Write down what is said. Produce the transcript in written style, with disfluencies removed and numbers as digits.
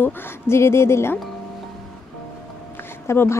জিরে দিয়ে দিলাম। তারপর।